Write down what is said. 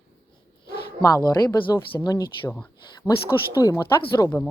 Мало риби зовсім, ну нічого. Ми скуштуємо, так зробимо.